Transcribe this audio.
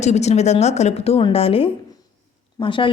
చూపించిన విధంగా కలుపుతూ ఉండాలి. మసాలా.